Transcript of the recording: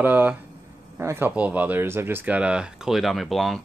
And a couple of others. I've just got a Colli Blanc.